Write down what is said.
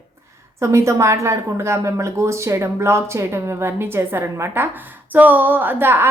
So మీతో మాట్లాడకుండా మిమ్మల్ని గోస్ట్ చేయడం, బ్లాక్ చేయడం ఇవన్నీ చేశారనమాట. సో.